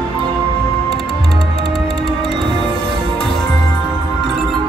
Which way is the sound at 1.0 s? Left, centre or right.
Right.